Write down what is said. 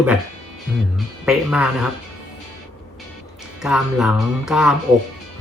แบบ เป๊ะมากนะครับ กล้ามหลังกล้ามอก